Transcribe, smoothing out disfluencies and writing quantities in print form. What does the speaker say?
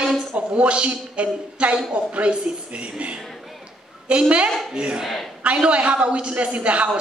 Of worship and time of praises. Amen. Amen. Yeah. I know I have a witness in the house.